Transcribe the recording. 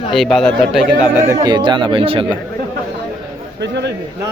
এই বাজার দরটাই কিন্তু আপনাদেরকে জানাবো ইনশাল্লাহ।